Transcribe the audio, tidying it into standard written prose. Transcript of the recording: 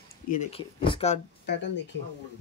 ये देखिए इसका पैटर्न देखिए।